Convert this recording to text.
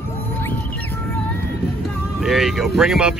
There you go. Bring him up.